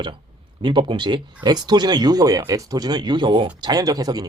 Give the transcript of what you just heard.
거죠. 민법 공식. X토지는 유효예요. X토지는 유효. 자연적 해석이니까.